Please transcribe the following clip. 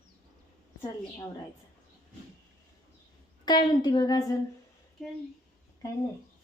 चाललंय आवरायचं. काय म्हणते मग अजून? काय नाही.